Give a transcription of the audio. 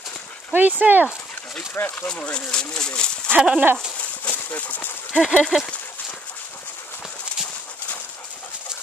What do you smell? Now, he crapped somewhere in here, didn't he? I don't know.